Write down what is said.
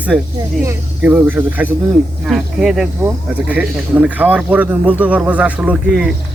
কিভাবে সাথে খাইছো তুমি? না, খেয়ে দেখবো। আচ্ছা, মানে খাওয়ার পরে তুমি বলতে পারবা যে আসলে কি।